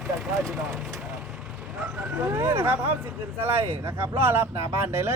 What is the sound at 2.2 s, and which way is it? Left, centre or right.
Speech, right.